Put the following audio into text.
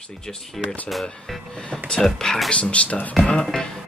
Actually just here to pack some stuff up.